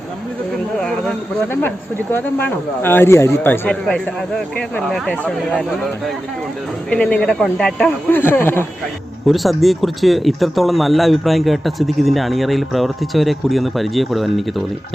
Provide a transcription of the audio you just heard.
ഗോതമ്പ, സൂചി ഗോതമ്പാണോ? അരി പായസം. അരിപ്പായസം, അതൊക്കെ നല്ല ടേസ്റ്റ് ഉള്ളതായിരുന്നു. പിന്നെ നിങ്ങളുടെ കൊണ്ടാട്ടം. ഒരു സദ്യയെക്കുറിച്ച് ഇത്രത്തോളം നല്ല അഭിപ്രായം കേട്ട സ്ഥിതിക്ക് ഇതിന്റെ അണിയറയിൽ പ്രവർത്തിച്ചവരെ കൂടി ഒന്ന് പരിചയപ്പെടുവാൻ എനിക്ക് തോന്നി.